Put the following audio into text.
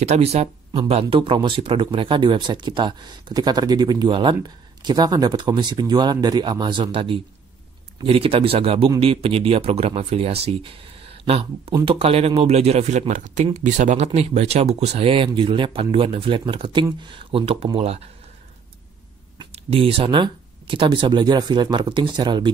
Kita bisa membantu promosi produk mereka di website kita. Ketika terjadi penjualan, kita akan dapat komisi penjualan dari Amazon tadi. Jadi kita bisa gabung di penyedia program afiliasi. Nah, untuk kalian yang mau belajar affiliate marketing, bisa banget nih baca buku saya yang judulnya Panduan Affiliate Marketing untuk Pemula. Di sana, kita bisa belajar affiliate marketing secara lebih